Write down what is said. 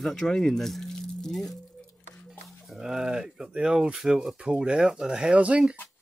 That draining then? Yeah. Right, got the old filter pulled out of the housing.